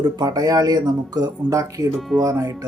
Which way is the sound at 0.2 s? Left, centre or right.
Right.